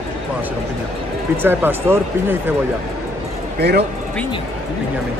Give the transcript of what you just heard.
Bueno, sí, con piña. Pizza de pastor, piña y cebolla. Pero... Piña. Piña, me